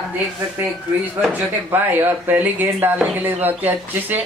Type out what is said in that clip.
आप देख सकते हैं क्रीज पर छोटे भाई और पहली गेंद डालने के लिए बहुत ही अच्छे से।